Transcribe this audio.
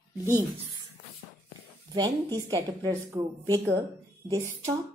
leaves. When these caterpillars grow bigger, they stop